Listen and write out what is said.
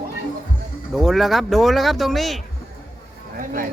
โดนแล้วครับโดนแล้วครับตรงนี้